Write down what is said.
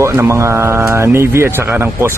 Ng mga Navy at saka ng Coast.